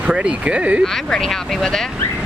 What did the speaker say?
Pretty good. I'm pretty happy with it.